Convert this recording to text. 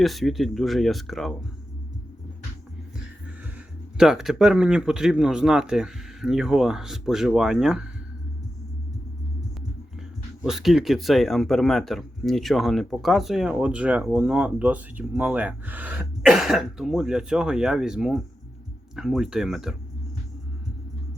Світить дуже яскраво. Так, тепер мені потрібно знати його споживання. Оскільки цей амперметр нічого не показує, отже, воно досить мале. Тому для цього я візьму мультиметр.